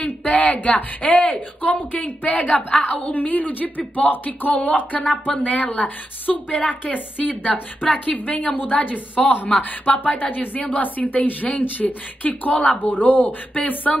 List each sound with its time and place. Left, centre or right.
0.0 s a woman's voice: left